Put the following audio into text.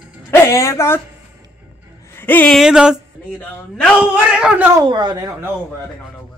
They don't know, they don't know, bro. They don't know, bro. They don't know, bro.